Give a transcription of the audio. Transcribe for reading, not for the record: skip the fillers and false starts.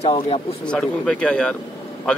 चाहोगे आप उस सड़कों पे क्या यार?